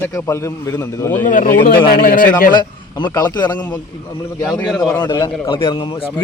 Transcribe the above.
പലരും വരുന്നുണ്ട് ഇതുപോലെ. എന്തോ കാണിക്കാൻ. പക്ഷേ നമ്മൾ കളത്തിൽ ഇറങ്ങുമ്പോൾ, നമ്മളിപ്പോൾ ഗാലറി എന്ന് പറഞ്ഞിട്ടില്ല, കളത്തിൽ ഇറങ്ങുമ്പോൾ.